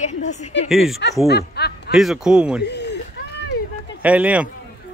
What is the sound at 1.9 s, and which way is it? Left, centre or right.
Speech, centre.